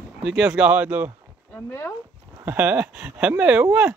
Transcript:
De quem é esse garrote, Lu? É meu? É meu, ué.